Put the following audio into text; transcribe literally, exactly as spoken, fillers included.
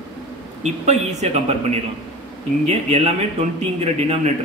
இப்போ ஈஸியாக கம்பேர் பண்ணிடலாம். இங்கே எல்லாமே டுவெண்ட்டிங்கிற டினாமினேட்டர்.